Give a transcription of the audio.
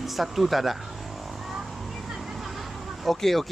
Satu tak ada. Okey.